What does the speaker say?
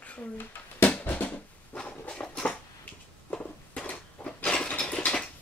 Sorry.